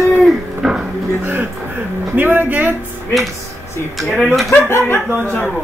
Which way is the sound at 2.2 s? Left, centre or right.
Right.